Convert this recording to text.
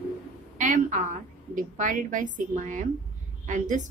MR divided by sigma M, and this